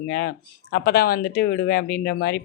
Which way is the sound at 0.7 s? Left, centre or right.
Left.